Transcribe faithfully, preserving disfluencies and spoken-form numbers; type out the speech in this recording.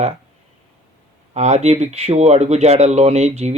ఆది భిక్షువు అడుగుజాడల్లోనే జీవి.